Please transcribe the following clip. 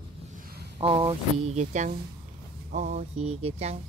おひげちゃん、おひげちゃん。